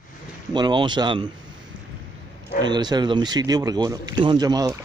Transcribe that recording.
Bueno, vamos a ingresar al domicilio porque, bueno, nos han llamado.